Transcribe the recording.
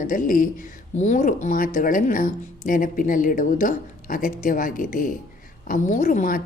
ಮೂರು ಮಾತುಗಳನ್ನು ನೆನಪಿನಲ್ಲಿಡುವುದು ಅಗತ್ಯವಾಗಿದೆ. ಆ ಮೂರು ಮಾತು.